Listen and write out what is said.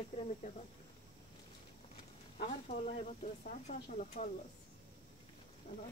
يكرمك يا بطة. عارفة والله يا بطة، بس عارفة عشان اخلص. أنا.